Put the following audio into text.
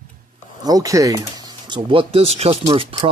Okay, so what this customer is